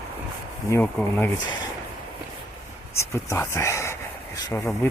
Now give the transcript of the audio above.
Ні у кого навіть спитати. І що робити?